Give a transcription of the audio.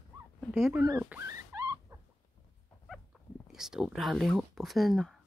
Men det är det nog. De är stora allihop och fina.